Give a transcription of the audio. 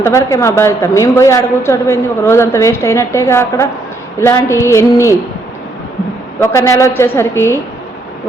అంతవరకే మా బాధ్యత. మేము పోయి ఆడ కూర్చోవడం ఏంది, ఒక రోజంతా వేస్ట్ అయినట్టేగా అక్కడ. ఇలాంటి ఎన్ని ఒక నెల వచ్చేసరికి.